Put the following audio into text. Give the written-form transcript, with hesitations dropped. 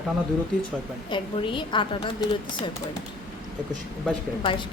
আনা 2 রতি 6 পয়েন্ট। 1 ভরি 8 আনা 2 রতি 6 পয়েন্ট। 21, 22 ক্যারেট। 22।